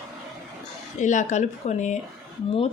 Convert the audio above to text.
ఇలా కలుపుకొని మూత.